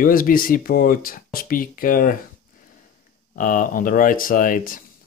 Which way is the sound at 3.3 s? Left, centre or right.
Left.